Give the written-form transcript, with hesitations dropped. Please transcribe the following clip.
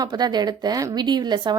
அப்போ தான் அதை எடுத்தேன். விடிவில் 7.